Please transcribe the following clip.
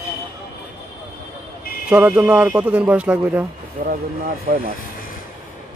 চড়ার জন্য আর কতদিন বয়স লাগবে এটা? চড়ার জন্য আর 6 মাস।